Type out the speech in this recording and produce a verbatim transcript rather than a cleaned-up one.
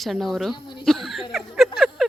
ಅಣ್ಣವರು.